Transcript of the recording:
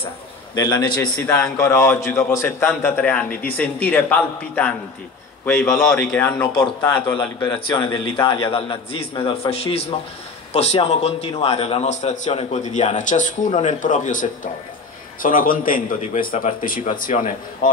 Della necessità ancora oggi, dopo 73 anni, di sentire palpitanti quei valori che hanno portato alla liberazione dell'Italia dal nazismo e dal fascismo, possiamo continuare la nostra azione quotidiana, ciascuno nel proprio settore. Sono contento di questa partecipazione.